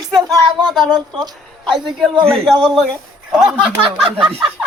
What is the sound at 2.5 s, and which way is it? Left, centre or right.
A man's voice, centre.